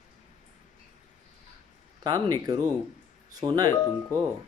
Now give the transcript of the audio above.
काम नहीं करूं, सोना है तुमको।